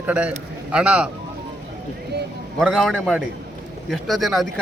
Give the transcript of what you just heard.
ಕಡೆ ಹಣ ವರ್ಗಾವಣೆ ಮಾಡಿ ಎಷ್ಟೋ ಜನ ಅಧಿಕಾರಿ.